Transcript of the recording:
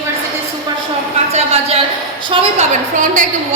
University, super shop, কাঁচা বাজার সবই পাবেন। ফ্রন্ট একদম।